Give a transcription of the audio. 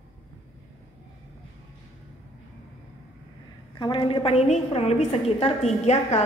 Kamar yang di depan ini kurang lebih sekitar 3 x